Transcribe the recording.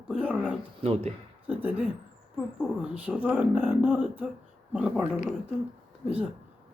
पुजारा नव्हते. नव्हते. तर त्यांनी स्वतः न न देता मला पाठवलं होतं. तुम्ही जा.